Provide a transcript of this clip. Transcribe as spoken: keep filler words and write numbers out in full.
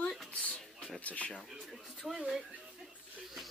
That's a shower. It's a toilet.